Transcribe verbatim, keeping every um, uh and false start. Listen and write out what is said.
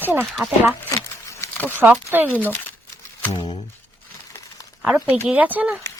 না, হাতে লাগছে, খুব শক্ত এগুলো। হুম। আরো পেকে গেছে না?